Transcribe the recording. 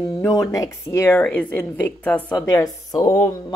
Know next year is Invictus, so there's so